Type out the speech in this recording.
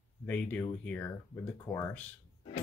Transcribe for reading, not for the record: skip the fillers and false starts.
they do here with the chorus.